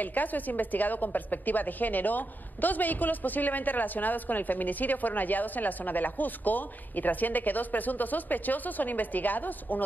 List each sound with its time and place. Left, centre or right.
0.0 s a woman's voice: left